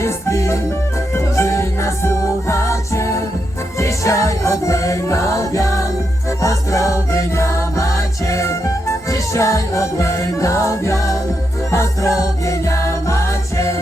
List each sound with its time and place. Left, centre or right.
0.0 s music: left